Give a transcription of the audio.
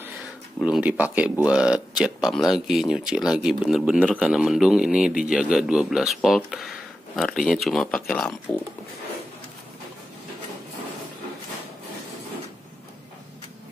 Belum dipakai buat jet pump lagi, nyuci lagi, bener-bener karena mendung ini dijaga 12 volt, artinya cuma pakai lampu.